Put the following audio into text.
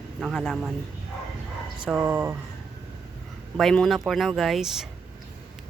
Ng halaman. So, bye muna for now, guys.